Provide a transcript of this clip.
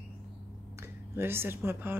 And I just said to my partner,